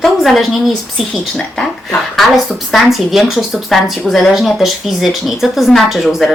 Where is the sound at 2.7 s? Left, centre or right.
Centre.